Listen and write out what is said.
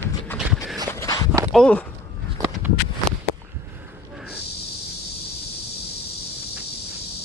어우.